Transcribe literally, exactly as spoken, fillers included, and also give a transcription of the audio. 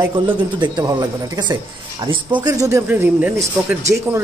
করলেও কিন্তু দেখতে ভালো লাগবে না, ঠিক আছে? আর স্পকের যদি আপনি রিম নেন, স্পকের যে কোনো।